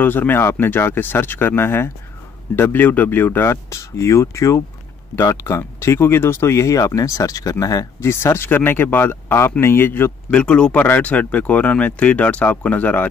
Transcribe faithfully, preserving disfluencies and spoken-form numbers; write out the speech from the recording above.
Browser में आपने जाके सर्च करना है W W dot YouTube dot com. ठीक हो गया दोस्तों, यही आपने सर्च करना है जी। सर्च करने के बाद आपने ये जो बिल्कुल ऊपर राइट साइड पे कॉर्नर में थ्री डॉट्स आपको नज़र आ रही।